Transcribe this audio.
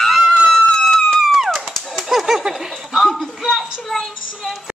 Oh, congratulations.